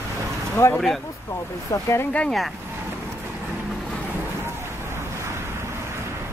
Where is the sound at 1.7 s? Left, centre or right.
Left.